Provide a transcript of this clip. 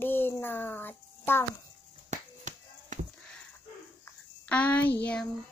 Binatang. Ayam.